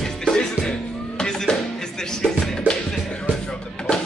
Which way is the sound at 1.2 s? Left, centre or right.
Centre.